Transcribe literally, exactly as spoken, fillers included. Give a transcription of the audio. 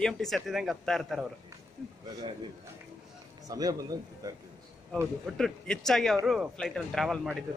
M T C ಹತ್ತಿದಂಗೆ ಹತ್ತಾ ಇರ್ತಾರೆ ಅವರು. ಅವೆಲ್ಲ ಏನಿಲ್ಲ, ಸಮಯ ಬಂದಾಗ ಹತ್ತಾ ಇರ್ತೀವಿ. ಹೌದು, ಒಟ್ಟು ಹೆಚ್ಚಾಗಿ ಅವರು ಫ್ಲೈಟಲ್ಲಿ ಟ್ರಾವೆಲ್ ಮಾಡಿದ್ದು.